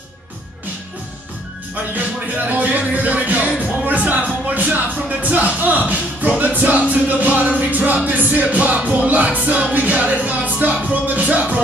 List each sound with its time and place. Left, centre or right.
2.0 s music: right